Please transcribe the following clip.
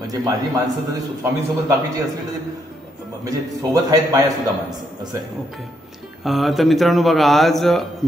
म्हणजे माझी माणसं जरी स्वामींसोबत बाकीची असली तरी म्हणजे सोबत आहेत माझ्या सुद्धा माणसं, असं आहे. ओके. तर मित्रांनो बघा, आज.